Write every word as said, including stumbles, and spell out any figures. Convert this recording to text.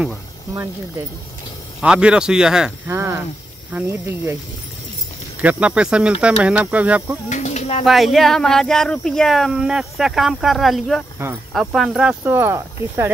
हुआ? मंजू देवी। आप भी रसोईया है? हाँ, हम ही दुइयो ही। कितना पैसा मिलता है महीना का भी आपको? पहले हम हजार रुपया में से काम कर रही। हाँ। और पंद्रह सौ की साढ़े।